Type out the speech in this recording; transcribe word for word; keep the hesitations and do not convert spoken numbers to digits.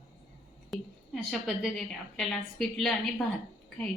अशा पद्धतीने आपल्याला आज पिठलं आणि भात खायचं.